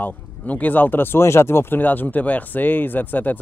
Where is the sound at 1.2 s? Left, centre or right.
Left.